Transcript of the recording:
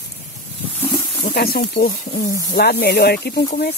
Vou caçar um lado melhor aqui pra começar.